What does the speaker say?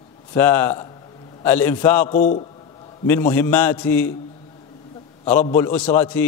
فالإنفاق من مهمات رب الأسرة.